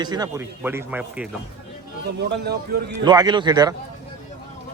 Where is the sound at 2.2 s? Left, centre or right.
Right.